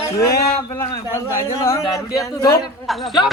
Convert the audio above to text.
પેલા પગ ભાજેલો. દારૂડિયા તું. ચૂપ. ચૂપ.